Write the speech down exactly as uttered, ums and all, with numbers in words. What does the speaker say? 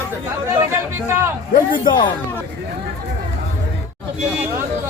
గెలిపిద్దాం.